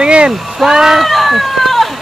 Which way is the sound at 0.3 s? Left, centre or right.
Centre.